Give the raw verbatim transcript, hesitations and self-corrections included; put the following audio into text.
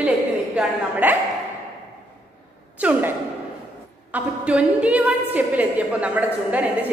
എത്തി നിൽക്കുകയാണ് നമ്മുടെ ചുണ്ടൻ. അപ്പൊ ട്വന്റി വൺ സ്റ്റെപ്പിൽ എത്തിയപ്പോ നമ്മുടെ ചുണ്ടൻ എന്ത്?